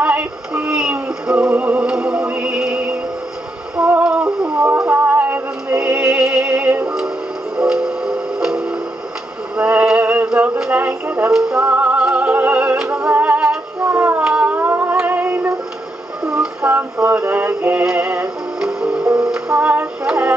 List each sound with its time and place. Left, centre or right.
0.0 s synthetic singing: centre
3.7 s music: centre
9.6 s a sound: centre
11.3 s music: centre
11.6 s music: right
13.8 s child singing: right
14.2 s a sound: centre
14.7 s music: right
16.6 s music: centre